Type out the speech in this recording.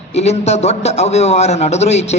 ಇಲ್ಲಿಂತ ದೊಡ್ಡ ಅವ್ಯವಹಾರ ನಡೆದ್ರು ಈಚೆ.